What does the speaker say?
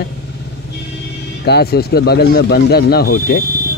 काश उसके बगल में बंदर न होते।